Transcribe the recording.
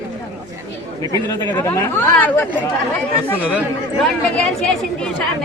మీ పింఛను వస్తుంది కదమ్మా? వస్తుంది కదా. 2000 చేసింది సార్.